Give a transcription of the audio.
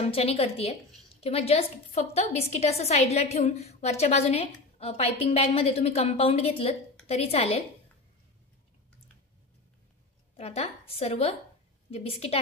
चमच्याने करतीये किंवा जस्ट फक्त बिस्किट असं साईडला ठेवून वरच्या बाजूने पायपिंग बॅगमध्ये तुम्ही कंपाऊंड घेतलं तरी चालेल. तर आता सर्व जे बिस्किट